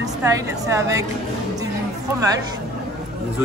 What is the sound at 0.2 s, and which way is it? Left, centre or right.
Speech, centre.